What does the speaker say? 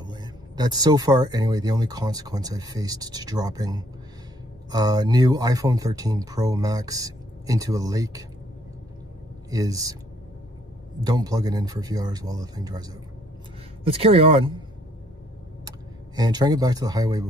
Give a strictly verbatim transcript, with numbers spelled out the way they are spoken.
That's so far, anyway, the only consequence I've faced to dropping a new iPhone thirteen Pro Max into a lake is don't plug it in for a few hours while the thing dries out. Let's carry on and try and get back to the highway.